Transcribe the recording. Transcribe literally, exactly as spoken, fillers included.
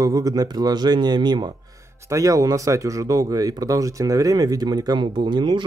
Выгодное предложение мимо. Стоял он на сайте уже долгое и продолжительное время, видимо, никому был не нужен.